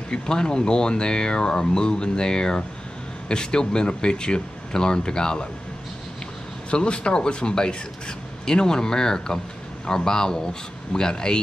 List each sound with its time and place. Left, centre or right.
0.1 s speech: left
6.7 s speech: left